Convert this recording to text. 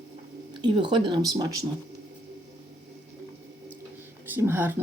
І виходить нам смачно. Всім гарно.